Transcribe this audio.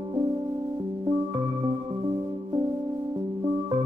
(no speech)